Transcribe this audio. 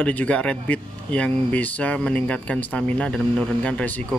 Ada juga red beet yang bisa meningkatkan stamina dan menurunkan resiko.